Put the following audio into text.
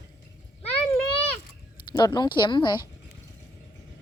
รถลุงเข็มเฮ้ย.